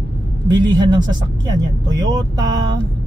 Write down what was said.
Bilihan ng sasakyan. Yan, Toyota,